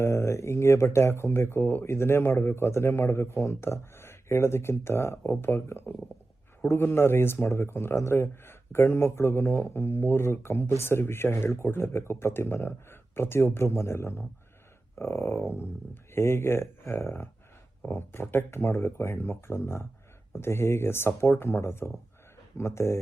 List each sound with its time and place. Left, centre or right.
0.0 s speech: left